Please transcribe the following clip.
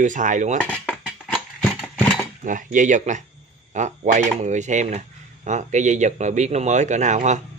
Xài luôn á. Nè, dây giật nè. Đó, quay cho mọi người xem nè. Đó, cái dây giật là biết nó mới cỡ nào ha.